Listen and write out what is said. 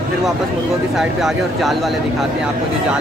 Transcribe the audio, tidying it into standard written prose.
फिर वापस मुर्गों की साइड पे आ गए और जाल वाले दिखाते हैं आपको जो जाल।